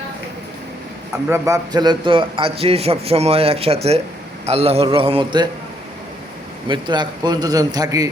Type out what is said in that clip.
আমরা বাপ ছেলে তো আছি সব সময় একসাথে, আল্লাহর রহমতে মৃত্যুর আগ পর্যন্ত যেন থাকি।